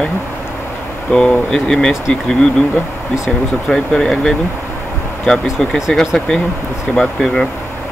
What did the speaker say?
है। तो मैं इसकी एक रिव्यू दूंगा, इस चैनल को सब्सक्राइब करें अगले दिन कि आप इसको कैसे कर सकते हैं। इसके बाद फिर।